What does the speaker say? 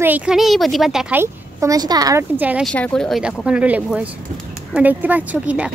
তো এইখানে এই প্রতিবাদ দেখাই, তোমাদের সাথে আরও একটা জায়গায় শেয়ার করি। ওই দেখো ওখানে একটা লেবু হয়েছে, দেখতে পাচ্ছ কি? দেখো।